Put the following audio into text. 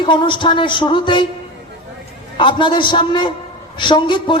অনুষ্ঠানের শুরুতেই আপনাদের সামনে সঙ্গীত।